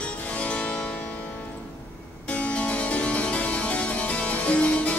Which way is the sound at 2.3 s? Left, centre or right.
Left.